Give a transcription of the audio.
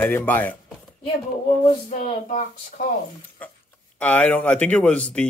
I didn't buy it. Yeah, but what was the box called? I think it was the